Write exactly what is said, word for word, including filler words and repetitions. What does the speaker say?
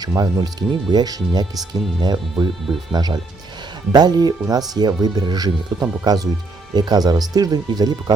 Маю нуль скінів, бо я ще ніякий скін не вибив, на жаль. Далі у нас є вибір режимів. Тут нам показують, яка зараз тиждень, і взагалі показують.